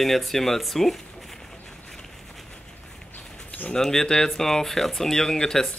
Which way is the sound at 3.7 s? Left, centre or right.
Centre.